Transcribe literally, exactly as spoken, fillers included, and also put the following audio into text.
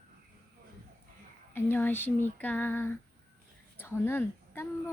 안녕하십니까. 저는 땀.